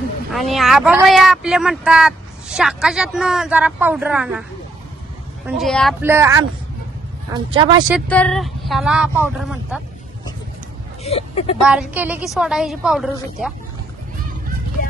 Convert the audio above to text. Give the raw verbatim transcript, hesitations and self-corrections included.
आणि आबाबाई आपले म्हणतात शाकाच्यातनं जरा पावडर आणा, म्हणजे आपलं आम आमच्या भाषेत तर ह्याला पावडर म्हणतात. बारीक केले की सोडा ह्याची पावडरच होत्या.